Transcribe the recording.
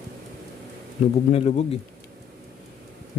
Lubog na lubog eh.